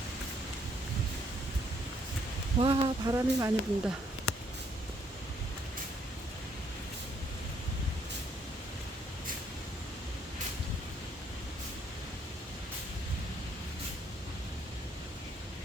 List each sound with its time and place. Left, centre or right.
2.6 s speech: right